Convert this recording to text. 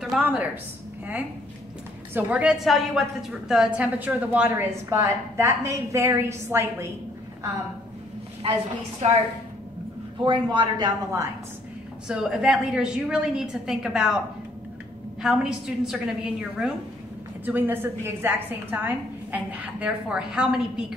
Thermometers, okay? So we're going to tell you what the temperature of the water is, but that may vary slightly as we start pouring water down the lines. So event leaders, you really need to think about how many students are going to be in your room doing this at the exact same time, and therefore how many beakers.